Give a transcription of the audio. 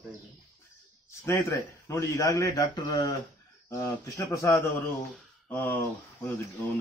ಸ್ನೇಹಿತರೆ ನೋಡಿ, ಈಗಾಗಲೇ ಡಾಕ್ಟರ್ ಕೃಷ್ಣ ಪ್ರಸಾದ್ ಅವರು ಒಂದು